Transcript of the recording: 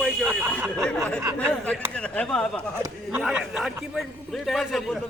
पैशावर. हे बा, हे बा. लाडकी बहीण कुठून तयार झाली?